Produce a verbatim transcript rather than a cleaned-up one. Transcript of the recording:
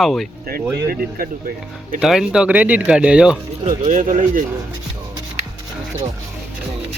હોય. ત્રણ તો ક્રેડિટ કાર્ડ જો. મિત્રો, જોઈએ તો લઈ જજો. મિત્રો.